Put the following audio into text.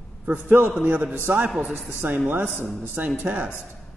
For Philip and the other disciples, it's the same lesson, the same test.